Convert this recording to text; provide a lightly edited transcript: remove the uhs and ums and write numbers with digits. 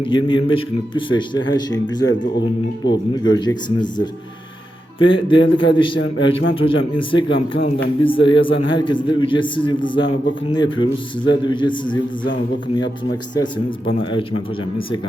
20-25 günlük bir süreçte her şeyin güzel ve olumlu, mutlu olduğunu göreceksinizdir. Ve değerli kardeşlerim, Ercüment Hocam Instagram kanalından bizlere yazan herkese de ücretsiz yıldızname bakımını yapıyoruz. Sizler de ücretsiz yıldızname bakımı yaptırmak isterseniz bana Ercüment Hocam Instagram